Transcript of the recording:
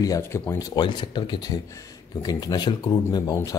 आज के points oil sector के थे, क्योंकि इंटरनेशनल क्रूड में बाउंस।